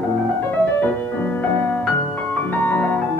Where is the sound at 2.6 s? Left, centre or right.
Left.